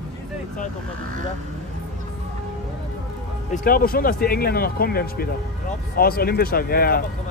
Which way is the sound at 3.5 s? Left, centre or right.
Left.